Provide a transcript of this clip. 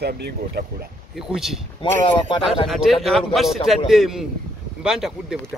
Tambi ng'otakula. Kuki? Mwana wakwata. Ate mba sitaddeemu, mba ntakudde.